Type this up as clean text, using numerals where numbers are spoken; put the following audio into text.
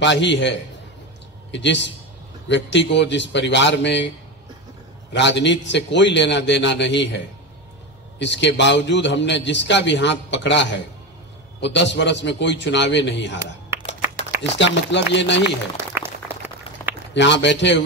ही है कि जिस व्यक्ति को, जिस परिवार में राजनीति से कोई लेना देना नहीं है, इसके बावजूद हमने जिसका भी हाथ पकड़ा है वो 10 बरस में कोई चुनावे नहीं हारा। इसका मतलब ये नहीं है यहाँ बैठे हुए।